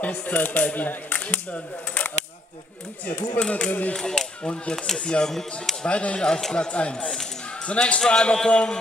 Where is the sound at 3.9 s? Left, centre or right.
Centre.